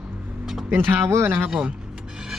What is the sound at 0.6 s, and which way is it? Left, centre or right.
Speech, right.